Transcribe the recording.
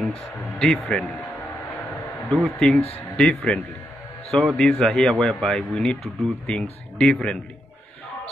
Differently. Do things differently. So these are here whereby we need to do things differently.